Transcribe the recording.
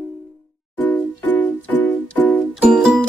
(no speech)